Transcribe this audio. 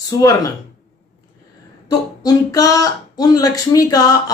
सुवर्ण। तो उनका, उन लक्ष्मी का।